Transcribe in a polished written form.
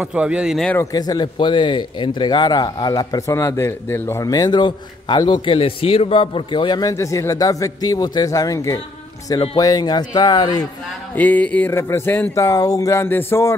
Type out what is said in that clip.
Todavía dinero que se les puede entregar a las personas de los almendros, algo que les sirva, porque obviamente si les da efectivo, ustedes saben que se lo pueden gastar y representa un gran desorden.